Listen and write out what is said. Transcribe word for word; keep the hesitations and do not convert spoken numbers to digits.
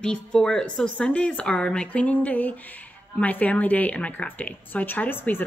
Before, so Sundays are my cleaning day, my family day, and my craft day. So I try to squeeze it